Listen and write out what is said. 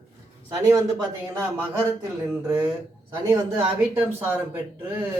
சனி வந்து பார்த்தீங்கன்னா மகரத்தில் நின்று சனி வந்து அவிட்டம் சாரம் பெற்று.